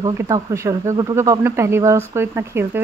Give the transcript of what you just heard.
वो कितना खुश हो रहा है। गुड्डू के पापा ने पहली बार उसको इतना खेलते हुए।